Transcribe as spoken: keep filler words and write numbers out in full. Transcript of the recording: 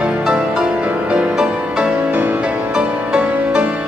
(no speech)